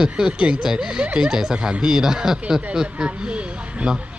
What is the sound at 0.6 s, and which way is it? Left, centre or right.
Speech, centre.